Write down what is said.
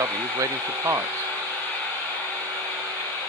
Waiting for parts.